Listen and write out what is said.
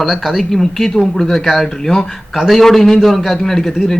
கதைக்கு முக்கியத்துவம் கொடுக்குற கேரக்டர்லையும் கதையோடு இணைந்து வரும் கேரக்டர் நடிக்கிறதுக்கு.